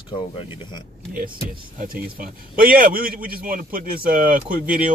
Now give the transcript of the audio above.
Cold, gotta get the hunt. Yes, hunting is fun. But yeah, we just want to put this quick video.